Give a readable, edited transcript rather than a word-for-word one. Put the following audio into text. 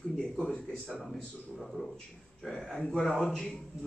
Quindi ecco perché è stato messo sulla croce. Cioè ancora oggi.